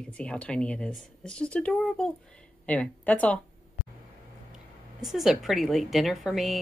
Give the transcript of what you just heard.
You can see how tiny it is. It's just adorable. Anyway, that's all. This is a pretty late dinner for me.